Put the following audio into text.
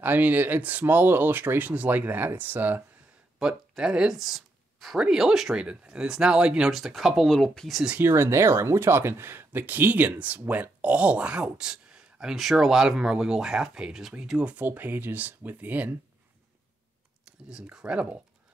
I mean, it's small illustrations like that. It's but that is pretty illustrated. And it's not like, you know, just a couple little pieces here and there. And we're talking the Keegans went all out. I mean, sure, a lot of them are little half pages, but you do have full pages within. It is incredible.